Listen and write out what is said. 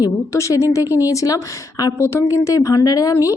নেব। তো সেদিন থেকে নিয়েছিলাম। আর প্রথম কিন্তু এই ভান্ডারে আমি